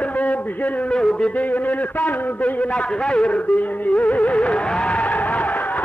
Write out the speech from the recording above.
وبجل وبدين الفن دينك غير ديني.